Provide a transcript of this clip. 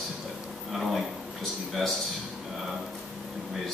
But not only just invest in ways.